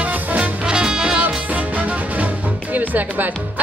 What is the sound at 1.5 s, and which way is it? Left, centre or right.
Music, right.